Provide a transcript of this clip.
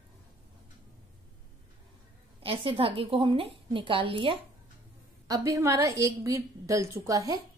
ऐसे धागे को हमने निकाल लिया। अभी हमारा एक बीड डल चुका है।